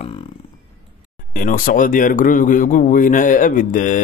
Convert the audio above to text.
Inuu socdo diyaargarowgii ugu weynaa ee abid.